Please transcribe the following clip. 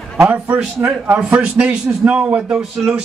Our First Nations know what those solutions.